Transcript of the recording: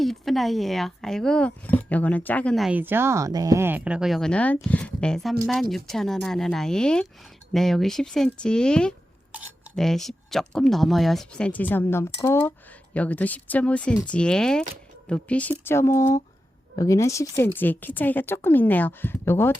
이쁜 아이예요. 아이고, 요거는 작은 아이죠. 네. 그리고 요거는 네, 36,000원 하는 아이. 네, 여기 10cm. 네, 10 조금 넘어요. 10cm 좀 넘고 여기도 10.5cm에 높이 10.5. 여기는 10cm. 키 차이가 조금 있네요. 요거.